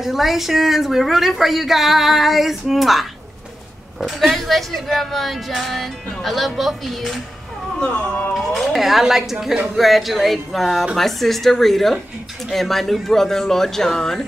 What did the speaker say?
Congratulations. We're rooting for you guys. Mwah. Congratulations, Grandma and John. I love both of you. I'd like to congratulate my sister Rita and my new brother-in-law John.